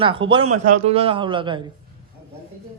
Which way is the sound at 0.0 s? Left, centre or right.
Centre.